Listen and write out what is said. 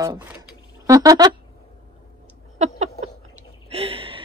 Of.